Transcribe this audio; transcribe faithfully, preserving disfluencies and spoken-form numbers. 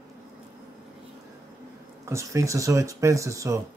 'Cause things are so expensive, so.